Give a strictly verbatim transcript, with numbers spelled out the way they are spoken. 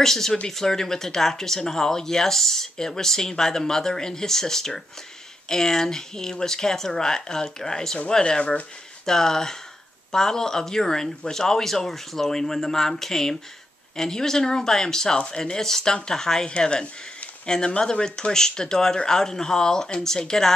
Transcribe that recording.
Nurses would be flirting with the doctors in the hall. Yes, it was seen by the mother and his sister. And he was catheterized or whatever. The bottle of urine was always overflowing when the mom came, and he was in a room by himself, and it stunk to high heaven. And the mother would push the daughter out in the hall and say, "Get out.